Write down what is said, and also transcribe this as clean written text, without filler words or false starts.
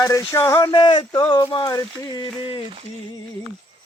সহনে তোমার পিরিতি।